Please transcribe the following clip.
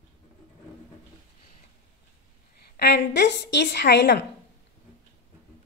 And this is hilum.